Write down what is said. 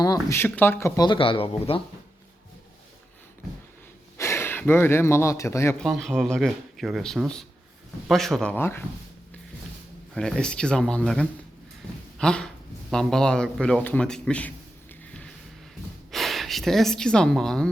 Ama ışıklar kapalı galiba burada. Böyle Malatya'da yapılan halıları görüyorsunuz. Başoda var. Böyle eski zamanların. Ha, lambalar böyle otomatikmiş. İşte eski zamanın.